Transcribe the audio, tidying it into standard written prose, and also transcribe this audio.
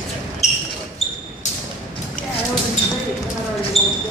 Yeah, that would be great. I'd already.